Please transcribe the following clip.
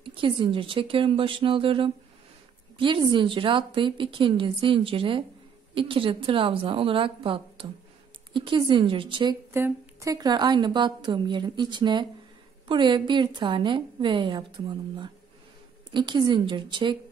2 zincir çekiyorum, başına alıyorum. Bir zincir atlayıp ikinci zincire ikili trabzan olarak battım. 2 zincir çektim. Tekrar aynı battığım yerin içine buraya bir tane V yaptım hanımlar. 2 zincir çektim.